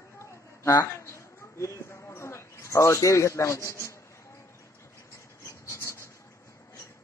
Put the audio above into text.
हा हो, ते घेतलाय म्हणजे.